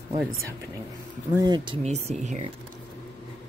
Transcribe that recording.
What is happening? Let me see here.